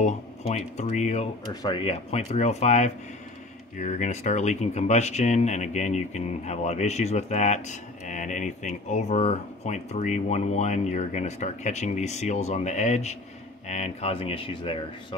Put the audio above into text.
0.30, or sorry, yeah, 0.305, you're going to start leaking combustion, and again, you can have a lot of issues with that. And anything over 0.311, you're going to start catching these seals on the edge and causing issues there. So